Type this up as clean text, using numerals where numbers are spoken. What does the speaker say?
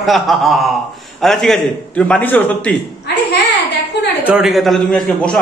আচ্ছা ঠিক আছে, তুমি বানিয়েছো সত্যি? আরে হ্যাঁ, দেখো না রে। চলো ঠিক আছে, তাহলে তুমি আজকে বসো।